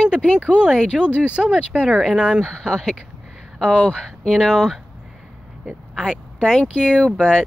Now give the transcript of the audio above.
Drink the pink Kool-Aid, you'll do so much better. And I'm like, oh, you know, I thank you, but